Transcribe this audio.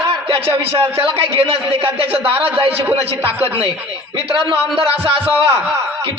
त्याच्या विषयात त्याला काही घेणंच नाही, कारण त्याच्या दारात जायची कोणाची ताकद नाही. मित्रांनो, आमदार असा असावा की.